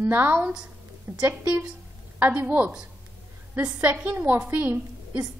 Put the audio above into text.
Nouns, adjectives, or the verbs. The second morpheme is